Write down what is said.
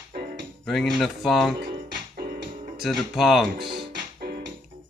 Bringing the funk to the punks.